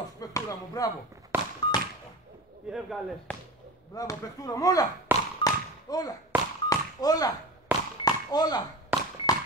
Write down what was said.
Παιχτούρα μου, μπράβο. Τι έβγαλες. Μπράβο, παιχτούρα μου, όλα. Όλα. Όλα. Όλα.